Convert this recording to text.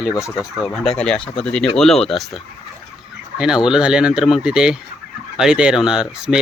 बसत असतं, भांड्याखाली अशा पद्धतीने ओलं होत असतं, है ना. ओलं झाल्यानंतर मग तिथे अळी तयार होणार, स्मेल.